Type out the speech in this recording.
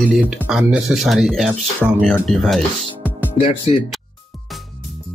Delete unnecessary apps from your device. That's it.